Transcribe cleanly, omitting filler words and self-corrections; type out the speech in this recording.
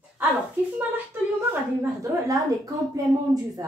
Alors كيف ما لاحظتوا، اليوم غادي نهضروا على les compléments du verbe.